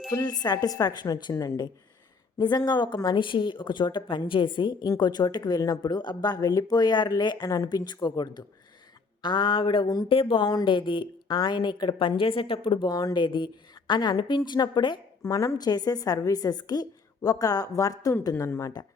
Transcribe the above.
Full satisfaction వచ్చిందండి. నిజంగా ఒక మనిషి ఒక చోట పనిచేసి ఇంకో చోటకి వెళ్ళినప్పుడు అబ్బా వెళ్ళిపోయారులే అని అనిపించుకోకూడదు. ఆవిడ ఉంటే బాగుండేది, ఆయన ఇక్కడ పనిచేసేటప్పుడు బాగుండేది అని అనిపించినప్పుడే మనం చేసే సర్వీసెస్కి ఒక వర్త్ ఉంటుందన్నమాట.